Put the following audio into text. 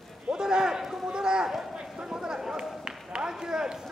戻れ、ここ戻れ、一人戻れ。よし、サンキュー。